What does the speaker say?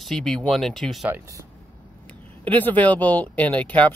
CB1 and 2 sites. It is available in a